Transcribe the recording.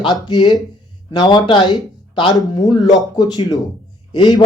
হাতিয়ে নেওয়াটাই তার মূল লক্ষ্য ছিল। এই।